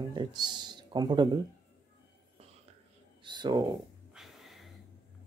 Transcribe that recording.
It's comfortable. So.